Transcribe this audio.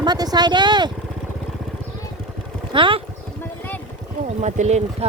มาแต่ไสเด้ ฮะ มาเล่น โอ้ มาแต่เล่น